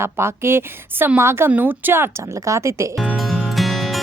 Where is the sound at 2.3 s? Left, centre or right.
Right.